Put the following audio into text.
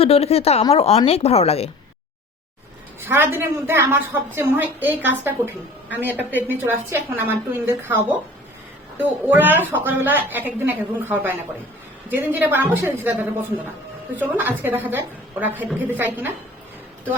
ডোল খেতে তো আমার অনেক ভালো লাগে। সারাদিনের মধ্যে আমার সবচেয়ে মনে হয় এই কাজটা কঠিন। আমি একটা প্লেট নিয়ে চলে আসছি, এখন আমার টুইনদের খাওয়াবো। তো ওরা সকালবেলা এক একদিন এক এক রকম খাবার বায়না করে, যেদিন যেটা বানাবো সেদিন সেটা তাদের পছন্দ না। তো চলুন আজকে দেখা যাক ওরা খেতে চায় কিনা। তো।